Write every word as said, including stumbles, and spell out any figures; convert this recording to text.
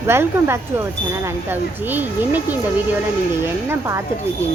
Welcome back to our channel Anitha Vijay. இன்றைக்கி இந்த வீடியோவில் நீங்கள் என்ன பார்த்துட்டு இருக்கீங்க?